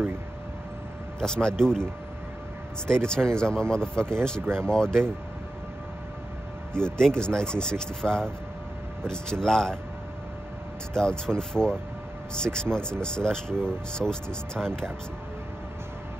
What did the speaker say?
That's my duty. State attorneys on my motherfucking Instagram all day. You would think it's 1965, but it's July 2024, 6 months in the celestial solstice time capsule.